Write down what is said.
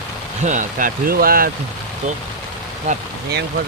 ก็ถือว่าตกครับแฮงพอ